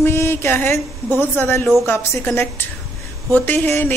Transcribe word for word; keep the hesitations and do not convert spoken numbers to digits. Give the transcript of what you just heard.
में क्या है, बहुत ज़्यादा लोग आपसे कनेक्ट होते हैं, नहीं।